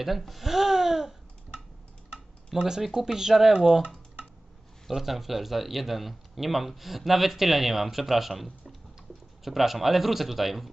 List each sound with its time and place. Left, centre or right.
0.2 s speech: centre
2.6 s speech: centre
4.9 s speech: centre